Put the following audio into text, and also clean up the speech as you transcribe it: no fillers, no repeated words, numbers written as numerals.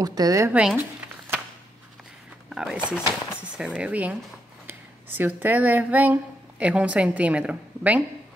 Ustedes ven, a ver si se ve bien. Si ustedes ven, es 1 centímetro, ¿ven?